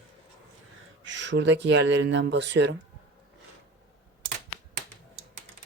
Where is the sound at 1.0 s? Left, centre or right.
Right.